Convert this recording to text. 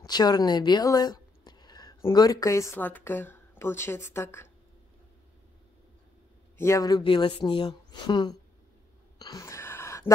Черное, белое, горькое и сладкое. Получается так. Я влюбилась в нее. Да.